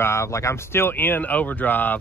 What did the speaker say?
Like I'm still in overdrive.